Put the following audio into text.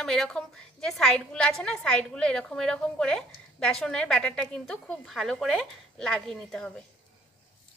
এরকম যে সাইডগুলো আছে না, সাইডগুলো এরকম এরকম করে বেসনের ব্যাটারটা কিন্তু খুব ভালো করে লাগিয়ে নিতে হবে।